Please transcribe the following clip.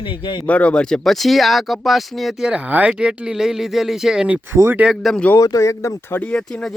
બરોબર છે. પછી આ કપાસની અત્યારે હાઇટ એટલી લઈ લીધેલી છે, એની ફૂટ એકદમ જોવો તો એકદમ થળિયેથી જ.